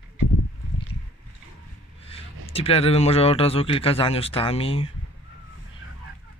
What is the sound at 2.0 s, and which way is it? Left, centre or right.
Speech, centre.